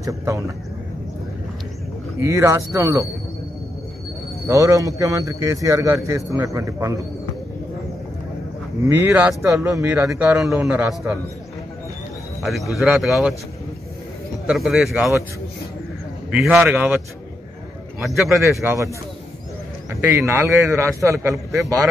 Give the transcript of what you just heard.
చెప్తా ఉన్నా. ఈ రాష్ట్రంలో గౌరవ ముఖ్యమంత్రి కేసీఆర్ గారు చేస్తున్నటువంటి పనులు మీ రాష్ట్రాల్లో, మీరు అధికారంలో ఉన్న రాష్ట్రాల్లో, అది గుజరాత్ కావచ్చు, ఉత్తరప్రదేశ్ కావచ్చు, బీహార్ కావచ్చు, మధ్యప్రదేశ్ కావచ్చు, అంటే ఈ 4-5 రాష్ట్రాలు కలిపితే భారత